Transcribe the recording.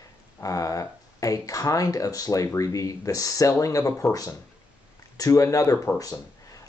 A kind of slavery, the selling of a person to another person.